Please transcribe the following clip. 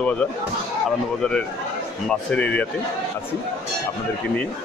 বাজার, আনন্দবাজারের মাছের এরিয়াতে আছি আপনাদেরকে নিয়ে।